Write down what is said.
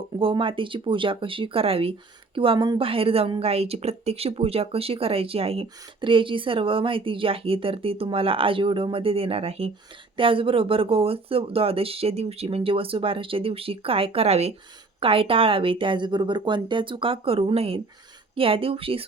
गोमातेची पूजा कशी करावी किंवा मग बाहेर जाऊन गायीची प्रत्यक्ष पूजा कशी करायची आहे, तर याची सर्व माहिती जी आहे तर ती तुम्हाला आज व्हिडिओमध्ये देणार आहे. त्याचबरोबर गोवत्स द्वादशीच्या दिवशी म्हणजे वसुबारसच्या दिवशी काय करावे, काय टाळावे, त्याचबरोबर कोणत्या चुका करू नयेत, या दिवशी.